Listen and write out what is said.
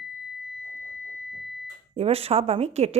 এবার সব আমি কেটে।